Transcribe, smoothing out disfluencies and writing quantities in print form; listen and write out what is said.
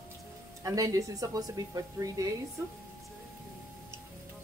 And then this is supposed to be for 3 days.